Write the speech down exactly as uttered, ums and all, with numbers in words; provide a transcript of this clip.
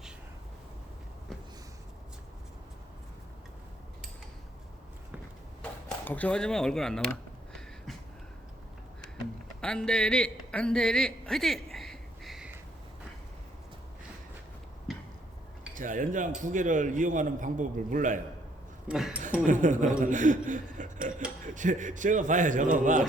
걱정하지 마, 얼굴 안 나와. 안대리, 안대리, 화이팅! 자, 연장 두 개를 이용하는 방법을 몰라요. 제가 봐요, 저거 봐.